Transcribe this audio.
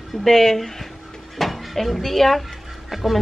De el día. A comenzar.